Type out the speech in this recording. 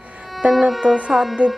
तन्ने तो साथ दे।